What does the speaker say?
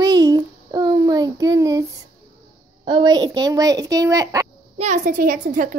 Oh my goodness. Oh wait, it's getting wet, it's getting wet. Now, since we had some token